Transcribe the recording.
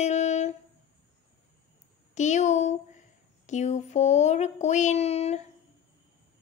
Q, Q for queen.